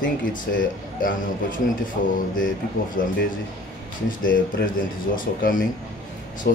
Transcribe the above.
Think it's an opportunity for the people of Zambezi, since the president is also coming. So.